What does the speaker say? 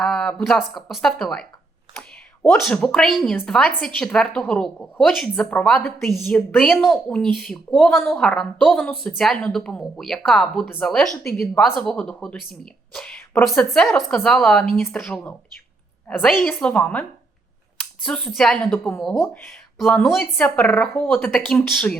Будь ласка, поставте лайк. Отже, в Україні з 2024 року хочуть запровадити єдину уніфіковану гарантовану соціальну допомогу, яка буде залежати від базового доходу сім'ї. Про все це розказала міністр Жолнович. За її словами, цю соціальну допомогу планується перераховувати таким чином.